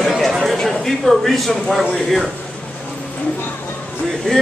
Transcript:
There's a deeper reason why we're here. We're here.